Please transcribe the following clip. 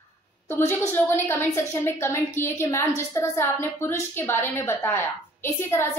तो मुझे कुछ लोगों ने कमेंट सेक्शन में कमेंट किए कि मैम जिस तरह से आपने पुरुष के बारे में बताया, इसी तरह से।